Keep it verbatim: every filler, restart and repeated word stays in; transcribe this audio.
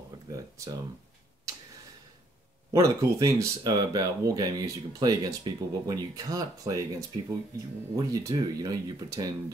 That um, one of the cool things about wargaming is you can play against people, but when you can't play against people, you, what do you do? You know, you pretend.